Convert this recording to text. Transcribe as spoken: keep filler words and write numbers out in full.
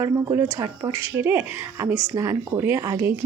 কর্মগুলো ঝটপট সেরে আমি স্নান করে আগেই।